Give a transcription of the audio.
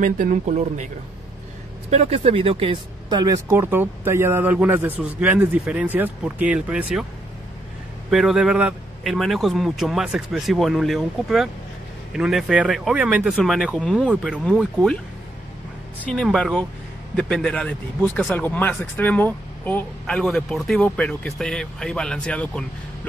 En un color negro. Espero que este video, que es tal vez corto, te haya dado algunas de sus grandes diferencias, porque el precio. Pero de verdad, el manejo es mucho más expresivo en un León Cupra. En un FR, obviamente es un manejo muy pero muy cool. Sin embargo, dependerá de ti. Buscas algo más extremo o algo deportivo, pero que esté ahí balanceado con lo